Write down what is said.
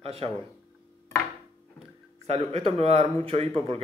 Allá voy. Salud. Esto me va a dar mucho hipo porque